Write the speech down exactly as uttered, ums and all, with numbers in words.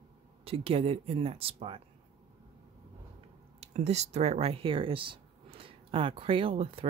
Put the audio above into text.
to get it in that spot. And this thread right here is uh, Crayola thread.